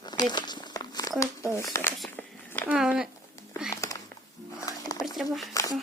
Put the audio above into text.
Рибки. Коробились якось. А, вони. Ай. Ох, тепер треба. О.